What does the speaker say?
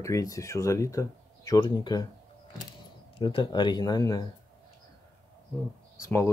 Как видите, все залито, черненькое. Это оригинальная, ну, смолой.